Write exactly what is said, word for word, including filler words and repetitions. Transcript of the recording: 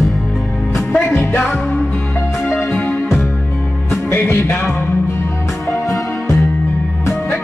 Take me down. Take me down.